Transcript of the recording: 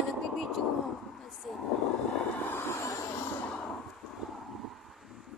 Nagbibideo ako kasi.